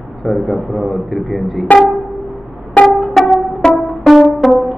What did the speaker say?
So அதுக்கப்புறம் திருப்பியும் G.